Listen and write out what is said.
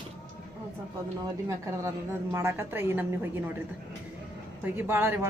ಒಂದು ಸ್ವಲ್ಪ ಅದನ್ನ ಒಲಿ ಮ್ಯಾಗ ಕರದ್ರ ಅದನ್ನ ಮಾಡಾಕತ್ರ ಈ ನಮ್ನಿ ಹೊಗಿ ನೋಡ್ರಿ. ಇದು ಹೊಗಿ ಭಾಳ ರೀ ಭಾಳ.